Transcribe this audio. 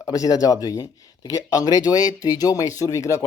આપણે સીધા જવાબ જોઈએ તો કે અંગ્રેજોએ ત્રીજો મૈસૂર વિગ્રહ.